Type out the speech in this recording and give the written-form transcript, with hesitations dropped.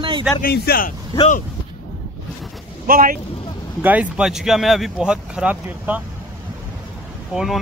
ना इधर कहीं से। वो भाई गाइस बच गया मैं अभी, बहुत खराब गिरता। फोन।